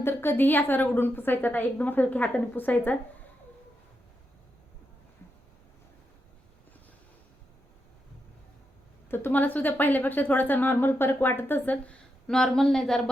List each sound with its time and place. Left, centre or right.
0.0 s a woman's voice: left
9.0 s a woman's voice: left
12.3 s speech: centre